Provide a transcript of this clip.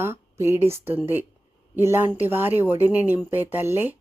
పీడిస్తుంది. ఇలాంటి వారి ఒడిని నింపే తల్లే.